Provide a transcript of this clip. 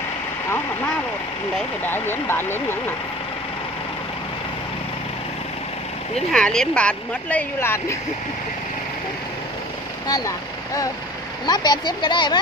เอามาโลด อันใดก็ได้ เหรียญบาทเหรียญหยังน่ะ เหรียญ 5 เหรียญบาทหมดเลยอยู่ร้าน นั่นน่ะ เออ มา 80 ก็ได้ มา